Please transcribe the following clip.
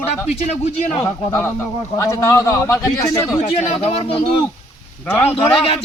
ওটা পিছনে গুজিয়ে নাও। কথা বন্ধ কর, কথা আচ্ছা দাঁড়াও দাঁড়াও, আমার কাছে পিছনে গুজিয়ে নাও তোমার বন্দুক। জং ধরে গেছে।